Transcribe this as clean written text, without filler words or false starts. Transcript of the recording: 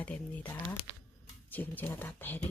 됩니다. 지금 제가 다